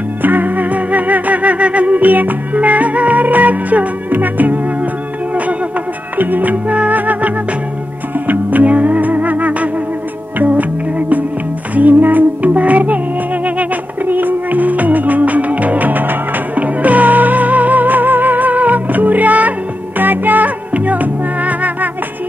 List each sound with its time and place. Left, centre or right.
0.2 s music: right
6.1 s music: right